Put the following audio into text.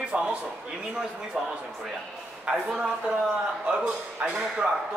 Muy famoso. Lee Min-ho es muy famoso en Corea. ¿Algún otro actor?